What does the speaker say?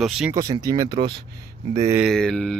Los 5 centímetros del